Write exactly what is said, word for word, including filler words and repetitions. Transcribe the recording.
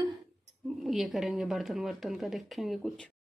ये करेंगे, बर्तन वर्तन का देखेंगे कुछ।